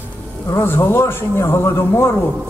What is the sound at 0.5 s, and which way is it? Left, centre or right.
A man's voice, left.